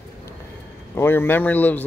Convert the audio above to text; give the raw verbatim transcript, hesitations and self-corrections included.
Well, your memory lives.